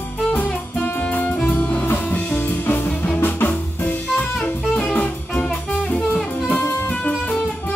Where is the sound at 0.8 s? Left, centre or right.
Left.